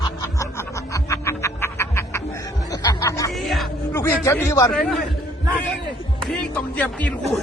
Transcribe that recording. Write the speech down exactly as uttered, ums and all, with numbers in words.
ลูกพี่เก็บดีบัน พี่ต้องเหยียบตีนกู